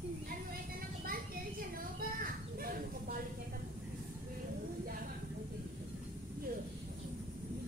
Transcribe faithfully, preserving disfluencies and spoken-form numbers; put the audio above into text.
Anu eta na kebalik jadi loba. Anu kebalik eta. Iya.